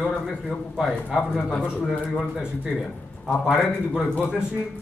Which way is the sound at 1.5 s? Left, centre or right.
Centre.